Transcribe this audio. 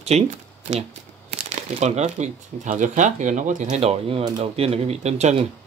Chính nhỉ. Thì còn các vị thảo dược khác thì nó có thể thay đổi, nhưng mà đầu tiên là cái vị tâm chân này.